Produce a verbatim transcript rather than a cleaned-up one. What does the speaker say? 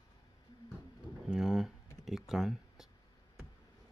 Nyo ikant.